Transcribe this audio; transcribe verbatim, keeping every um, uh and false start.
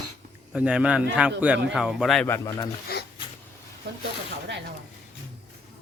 ส่วนใหญ่มันทางเปื้อนมันเขาบ่ได้บัตรบ่นั้น คนโตกับเขาได้แล้วอ่ะ